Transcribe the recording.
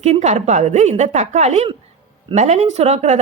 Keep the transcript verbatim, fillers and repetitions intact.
Skin கருப்பாகுது. இந்த தக்காளி melanin சுரக்கிறத.